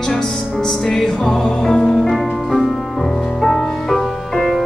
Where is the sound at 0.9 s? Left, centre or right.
Centre.